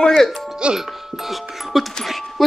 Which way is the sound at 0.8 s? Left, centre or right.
Centre.